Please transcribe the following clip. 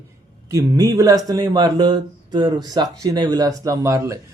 की मी विलासला नाही मारलं तर साक्षीने विलासला मारलंय.